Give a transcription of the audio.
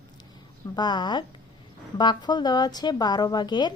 ভাগফল দেওয়া আছে 12 ভাগের।